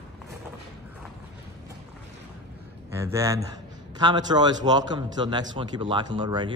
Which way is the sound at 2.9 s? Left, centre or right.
Centre.